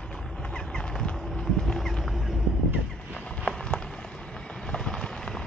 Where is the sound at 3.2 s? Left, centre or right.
Centre.